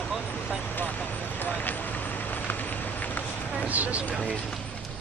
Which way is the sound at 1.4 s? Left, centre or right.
Left.